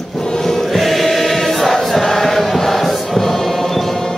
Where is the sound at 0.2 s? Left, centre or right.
Centre.